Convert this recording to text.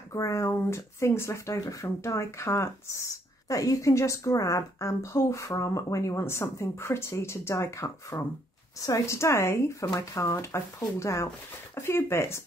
Ground, things left over from die cuts that you can just grab and pull from when you want something pretty to die cut from. So today for my card, I've pulled out a few bits.